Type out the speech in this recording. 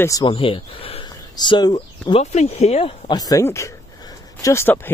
This one here. So roughly here, I think, just up here.